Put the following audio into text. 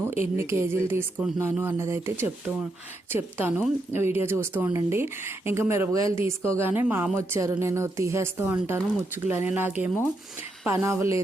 ఎన్ని కేజీలు తీసుకుంటున్నాను అన్నదైతే చెప్తాను, వీడియో చూస్తూ ఉండండి. ఇంకా మిరపకాయలు తీసుకోగానే మామ వచ్చారు. నేను తీసేస్తూ ఉంటాను ముచ్చుకులని, నాకేమో పని అవ్వలేదు.